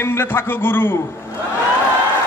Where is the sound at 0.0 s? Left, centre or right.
Left.